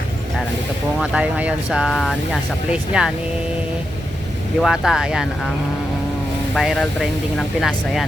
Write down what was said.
Ayan, nandito po nga tayo ngayon sa ano niya, sa place niya ni Diwata. Ayan, ang viral trending ng Pinas. Ayan.